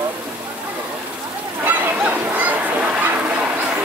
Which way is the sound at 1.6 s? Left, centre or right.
Centre.